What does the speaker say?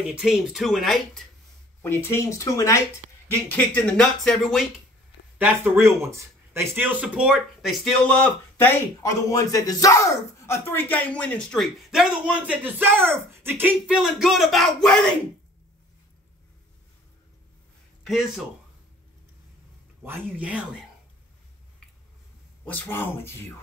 When your team's 2-8, when your team's 2-8, getting kicked in the nuts every week, that's the real ones. They still support, they still love. They are the ones that deserve a 3-game winning streak. They're the ones that deserve to keep feeling good about winning. Pizzle, why you yelling? What's wrong with you?